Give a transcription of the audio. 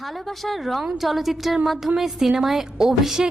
ভালোবাসার রং চলচ্চিত্রের মাধ্যমে সিনেমায় অভিষেক।